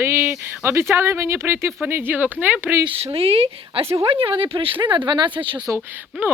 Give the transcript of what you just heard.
Обіцяли мені прийти в понеділок, не прийшли. А сьогодні вони прийшли на 12 часов. Ну,